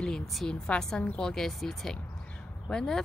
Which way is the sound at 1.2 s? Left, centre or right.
Centre.